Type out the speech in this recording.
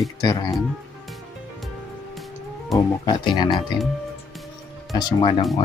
Victor, o mukha, tingnan natin. Tapos yung madang.